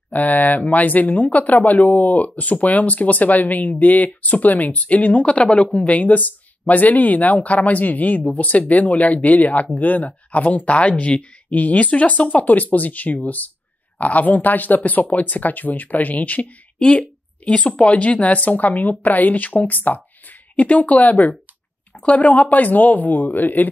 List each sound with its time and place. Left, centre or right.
0.1 s speech: left
17.5 s speech: left